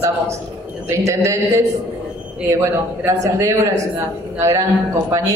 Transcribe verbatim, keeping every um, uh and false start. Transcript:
Estamos entre intendentes. Eh, bueno, gracias Débora, es una, una gran compañera.